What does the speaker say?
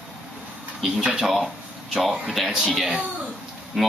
而獻出咗佢第一次嘅。